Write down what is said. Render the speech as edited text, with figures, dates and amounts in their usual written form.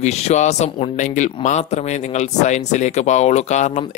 വിശ്വാസം ഉണ്ടെങ്കിൽ മാത്രമേ നിങ്ങൾ സയൻസിലേക്ക് പോവുള്ളൂ. കാരണം